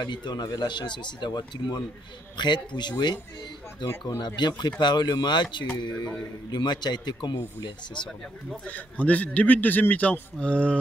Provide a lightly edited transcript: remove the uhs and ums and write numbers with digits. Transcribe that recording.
On avait la chance aussi d'avoir tout le monde prêt pour jouer. Donc on a bien préparé le match. Le match a été comme on voulait ce soir. En début de deuxième mi-temps,